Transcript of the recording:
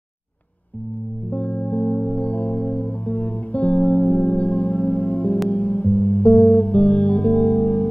(no speech)